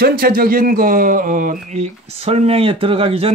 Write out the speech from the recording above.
전체적인 이 설명에 들어가기 전에.